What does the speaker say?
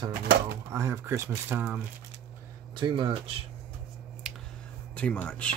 Time, y'all. I have Christmas time. Too much. Too much.